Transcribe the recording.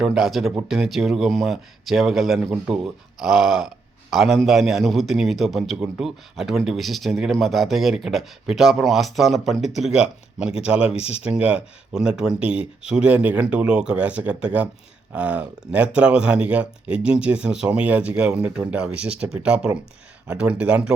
అచట పుట్టిన చిరుగొమ్మ చేవగలదనుకుంటూ ఆ ఆనందాన్ని, అనుభూతిని మీతో పంచుకుంటూ అటువంటి విశిష్టం. ఎందుకంటే మా తాతయ్య గారు ఇక్కడ పిఠాపురం ఆస్థాన పండితులుగా మనకి చాలా విశిష్టంగా ఉన్నటువంటి సూర్య నిఘంటువులో ఒక వ్యాసకర్తగా, నేత్రావధానిగా, యజ్ఞం చేసిన సోమయాజిగా ఉన్నటువంటి ఆ విశిష్ట పిఠాపురం, అటువంటి దాంట్లో.